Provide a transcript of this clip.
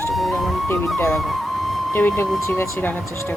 যেমন টেবিলটা দেখো, টেবিলটা গুছিয়ে গাছিয়ে রাখার চেষ্টা।